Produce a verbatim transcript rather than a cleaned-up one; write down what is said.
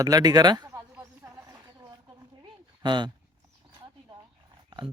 मधला ढिगारा. बाजूबाजून चांगला ह्याच्यात वर करून ठेवीन. हां. हा तिला. आणि.